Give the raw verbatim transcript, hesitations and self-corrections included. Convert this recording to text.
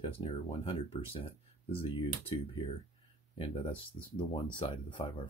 Test near one hundred percent. This is the used tube here, and uh, that's the one side of the five R.